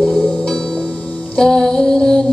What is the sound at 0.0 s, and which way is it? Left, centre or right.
Music, centre.